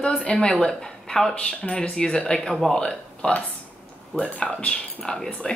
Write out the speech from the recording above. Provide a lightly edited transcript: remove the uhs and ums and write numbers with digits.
Those in my lip pouch, and I just use it like a wallet plus lip pouch, obviously.